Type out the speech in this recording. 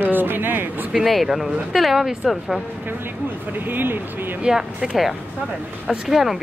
Noget spinat. Spinat og noget. Det laver vi i stedet for. Kan du lægge ud for det hele, indtil vi er hjemme? Ja, det kan jeg. Sådan. Og så skal vi have nogle.